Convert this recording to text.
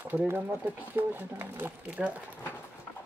これがまた希少種なんですが。